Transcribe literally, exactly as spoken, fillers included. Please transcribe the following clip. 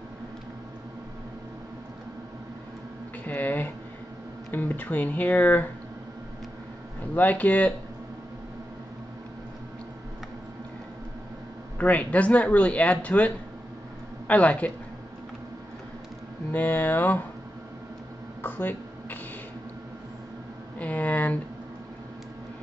Okay, in between here. I like it. Great, doesn't that really add to it? I like it. Now, click and